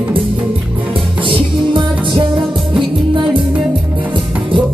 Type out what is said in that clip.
치마처럼 휘날리며.